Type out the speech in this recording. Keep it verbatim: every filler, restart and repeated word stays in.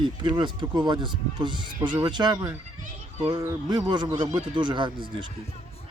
Пряме спілкування з споживачами, ми можемо робити дуже гарні знижки.